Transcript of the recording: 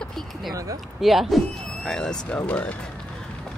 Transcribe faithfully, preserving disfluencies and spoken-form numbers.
Peek there. Yeah. All right, let's go look.